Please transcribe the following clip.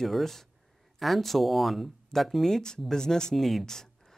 And so on that meets business needs.